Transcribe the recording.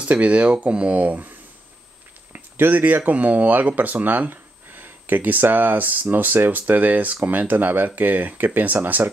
Este video como, yo diría como algo personal, que quizás, no sé, ustedes comenten a ver qué piensan hacer.